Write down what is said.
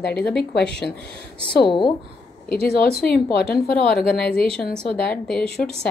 That is a big question. So it is also important for organization so that they should.